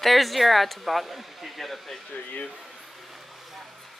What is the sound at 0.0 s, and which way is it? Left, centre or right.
Speech, centre.